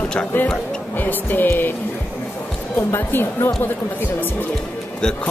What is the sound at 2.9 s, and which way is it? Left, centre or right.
Speech, left.